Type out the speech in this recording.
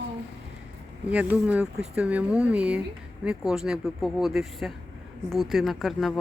Я думаю, в костюмі мумії не кожен би погодився бути на карнавалі.